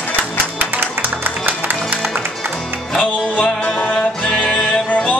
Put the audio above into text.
No, I've never